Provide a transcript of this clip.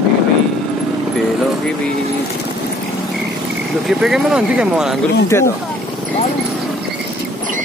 Kiri, belok kiri. Lho, GP ke mana ndi ke mau nganggo to?